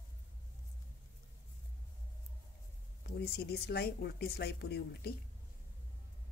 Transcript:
पूरी सीधी सिलाई, उल्टी सिलाई पूरी उल्टी।